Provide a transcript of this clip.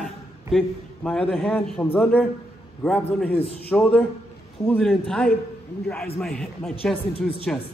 Okay, my other hand comes under, grabs under his shoulder, pulls it in tight, and drives my chest into his chest.